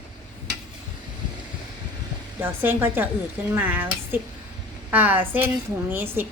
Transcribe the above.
เดี๋ยวเส้นก็จะอืดขึ้นมา เส้นถุงนี้